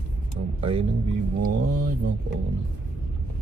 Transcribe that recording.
កុំអីហ្នឹងវីវយបងប្អូន។